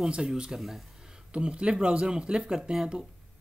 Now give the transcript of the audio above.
कौन सा यूज़ करना है। तो मुख्तलिफ ब्राउज़र मुख्तलिफ करते हैं। तो।